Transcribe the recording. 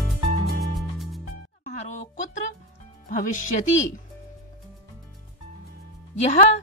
समारोह कुत्र भविष्यति? यः।